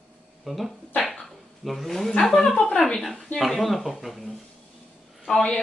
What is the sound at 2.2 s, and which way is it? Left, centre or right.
Speech, centre.